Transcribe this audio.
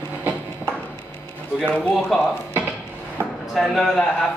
We're gonna walk off, pretend none of that happened.